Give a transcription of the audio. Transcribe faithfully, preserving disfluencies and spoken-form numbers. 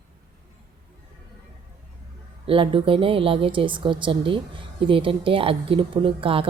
లడ్డూకైనా ఇలాగే చేసుకోవచ్చండి. ఇదేంటంటే అగ్గినిప్పులు కాక.